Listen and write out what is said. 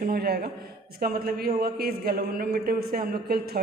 हो जाएगा। इसका मतलब ये होगा कि इस गैल्वेनोमीटर से हम लोग केवल।